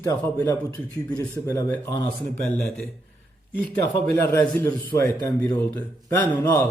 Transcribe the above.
Defa belə bu türküyü birisi belə bir anasını bəllədi. İlk defa belə rezil rüsva eden biri oldu. Ben ona.